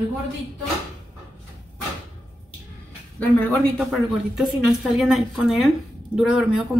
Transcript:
El gordito. Duerme el gordito, pero el gordito si no está alguien ahí con él, dura dormido como